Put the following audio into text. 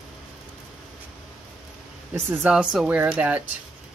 This is also where that